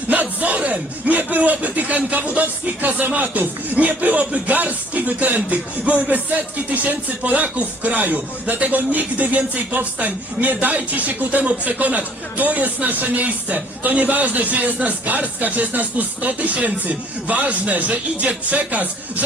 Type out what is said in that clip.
Nadzorem nie byłoby tych NKWD-owskich kazamatów, nie byłoby garstki wyklętych, byłyby setki tysięcy Polaków w kraju. Dlatego nigdy więcej powstań, nie dajcie się ku temu przekonać. Tu jest nasze miejsce. To nieważne, czy jest nas garstka, czy jest nas tu 100 tysięcy. Ważne, że idzie przekaz, że